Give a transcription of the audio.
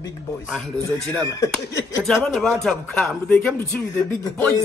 Big boys. Ah, ndowooza okiraba. Kati abaana baatabuka, they came to chill with the big boys.